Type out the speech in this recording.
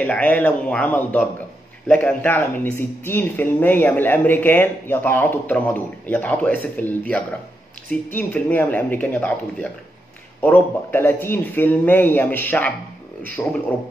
العالم وعمل ضجه. لك ان تعلم ان 60% من الأمريكان يتعاطوا الترامادول، يتعاطوا اسف الفياجرا. 60% من الأمريكان يتعاطوا الفياجرا. أوروبا 30% من الشعوب.